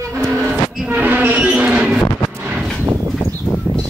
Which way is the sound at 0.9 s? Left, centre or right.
Right.